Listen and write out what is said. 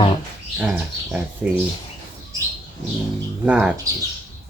84 นาค